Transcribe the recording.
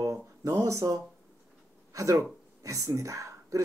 넣어서 하도록 했습니다.